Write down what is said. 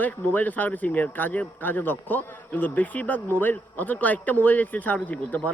Mobile servicing এর কাজে কাজে দক্ষ, কিন্তু বেশিরভাগ মোবাইল অর্থাৎ কয়েকটা মোবাইল সে সার্ভিসিং করতে পারে।